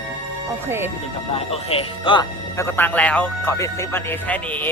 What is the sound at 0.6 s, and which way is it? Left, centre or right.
Speech, centre.